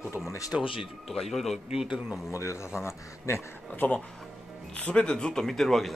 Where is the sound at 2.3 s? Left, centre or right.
Left.